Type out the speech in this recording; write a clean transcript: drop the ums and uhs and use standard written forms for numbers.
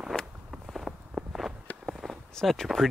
Such a pretty